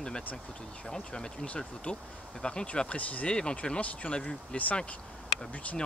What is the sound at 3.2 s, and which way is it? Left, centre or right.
Speech, left.